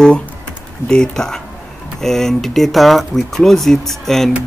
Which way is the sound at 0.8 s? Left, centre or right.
Centre.